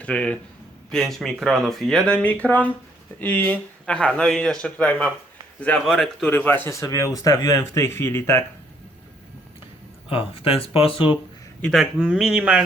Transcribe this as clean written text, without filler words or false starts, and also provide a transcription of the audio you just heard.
5 mikronów i 1 mikron. I aha, no i jeszcze tutaj mam zaworek, który właśnie sobie ustawiłem w tej chwili tak o, w ten sposób. I tak minimalnie.